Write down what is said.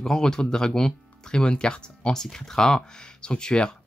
Grand retour de dragon, très bonne carte en secret rare. Sanctuaire.